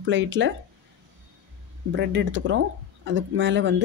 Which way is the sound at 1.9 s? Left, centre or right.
Centre.